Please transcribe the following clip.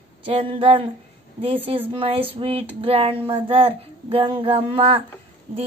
Chandan. This is my sweet grandmother Gangamma.